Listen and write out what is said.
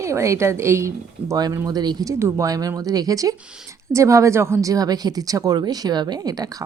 এবার এটা এই বয়ামের মধ্যে রেখেছি, দু বয়ামের মধ্যে রেখেছি, যেভাবে যখন যেভাবে খেতে ইচ্ছা করবে সেভাবে এটা খাওয়া।